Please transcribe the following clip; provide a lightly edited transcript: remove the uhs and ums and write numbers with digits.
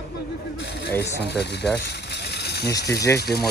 Aici sunt Adidas. Niște jești de.